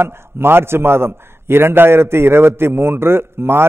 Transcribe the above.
March மாதம் 2023 March.